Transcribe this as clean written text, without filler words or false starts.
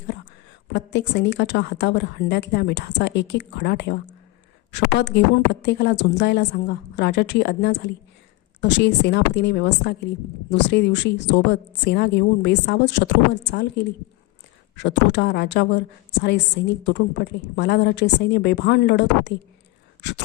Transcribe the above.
करा. प्रत्येक सैनिकाच्या हातावर हंड्यातल्या मिठाचा एक एक खडा ठेवा. शपथ घेऊन प्रत्येकाला झुंजायला सांगा. राजाची आज्ञा झाली. तशी सेनापतीने व्यवस्था केली. दुसरे दिवशी सोबत सेना घेऊन बेसावध शत्रूवर चाल केली. शत्रूच्या राज्यावर सारे सैनिक तुटून पडले. मलाधराचे सैन्य बेभान लढत होते. शत्रू.